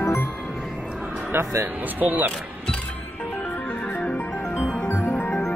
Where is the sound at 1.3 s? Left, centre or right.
Right.